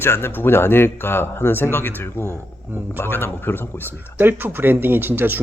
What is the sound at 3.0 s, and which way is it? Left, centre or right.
Speech, left.